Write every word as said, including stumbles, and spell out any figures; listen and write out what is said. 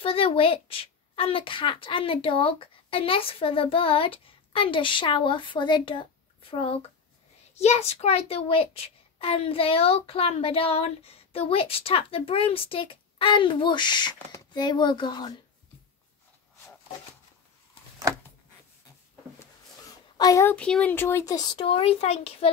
For the witch and the cat and the dog, a nest for the bird, and a shower for the duck frog. Yes, cried the witch, and they all clambered on. The witch tapped the broomstick, and whoosh, they were gone. I hope you enjoyed the story. Thank you for